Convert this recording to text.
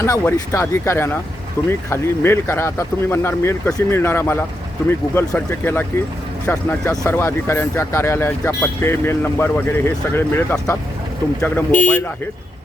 वरिष्ठ अधिकाऱ्यांना तुम्ही खाली मेल करा. आता तुम्ही म्हणणार, मेल कशी मिळणार आम्हाला? तुम्ही गुगल सर्च केला की शासनाच्या सर्व अधिकाऱ्यांच्या कार्यालयांच्या पत्ते, मेल नंबर वगैरे हे सगळे मिळत असतात. तुमच्याकडे मोबाईल आहेत.